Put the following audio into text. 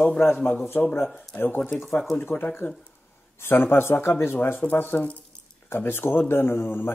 O braço, esmagou só o braço. Aí eu cortei com o facão de cortar cana. Só não passou a cabeça, o resto foi passando. A cabeça ficou rodando no.